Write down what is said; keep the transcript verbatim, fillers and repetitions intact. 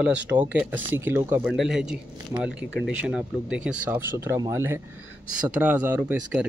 वाला स्टॉक है, अस्सी किलो का बंडल है जी। माल की कंडीशन आप लोग देखें, साफ़ सुथरा माल है। सत्रह हज़ार रुपये इसका।